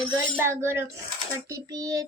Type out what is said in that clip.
ગરબા ગરમ કઢી પીએ.